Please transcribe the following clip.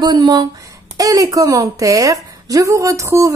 Abonnements et les commentaires. Je vous retrouve.